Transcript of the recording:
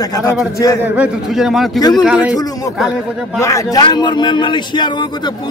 আরে বেটা, তুই থুছে মানে তুই কেমন করে থুলু মোক? যা মোর মেন মালিক শিয়ার, ওয়া কছে।